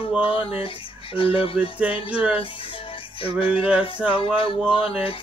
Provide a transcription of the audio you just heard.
Want it. A little bit dangerous. Baby, that's how I want it.